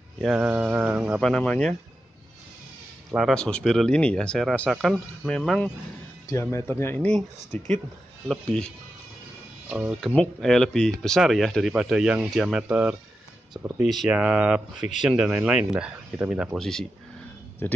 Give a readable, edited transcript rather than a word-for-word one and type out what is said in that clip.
Yang apa namanya, laras horse barrel ini ya, saya rasakan memang diameternya ini sedikit lebih gemuk, lebih besar ya daripada yang diameter seperti Siap Fiction dan lain-lain. Nah, kita pindah posisi. Jadi